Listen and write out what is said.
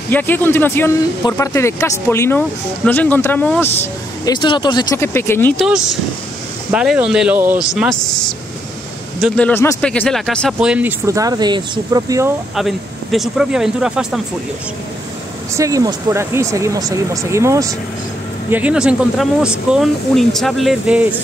Y aquí a continuación, por parte de Caspolino, nos encontramos estos autos de choque pequeñitos, ¿vale? Donde los más peques de la casa pueden disfrutar de su propia aventura Fast and Furious. Seguimos por aquí, seguimos, seguimos, seguimos. Y aquí nos encontramos con un hinchable de